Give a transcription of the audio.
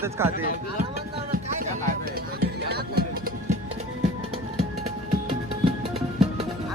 खाते.